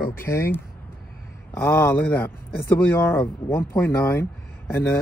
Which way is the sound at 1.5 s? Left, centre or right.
Centre.